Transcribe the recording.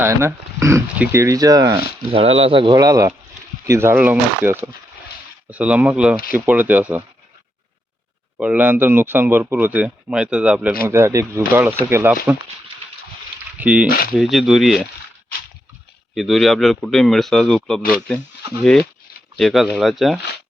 आहे ना की केळीच्या झाडाला असा घळ आला की झाड लमकते, असं असं लमकलं की पडते. असं पडल्यानंतर नुकसान भरपूर होते, माहीतच आहे आपल्याला. मग त्यासाठी एक जुगाड असं केलं आपण की हे जी दोरी आहे, ही दोरी आपल्याला कुठेही सहज उपलब्ध होते. हे एका झाडाच्या.